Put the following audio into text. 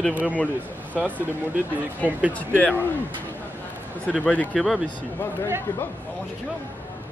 Les vrais mollets, ça. Ça, c'est les mollets des compétiteurs. Ça, c'est les bails des kebabs ici. On va vers le kebab. On va manger kebab.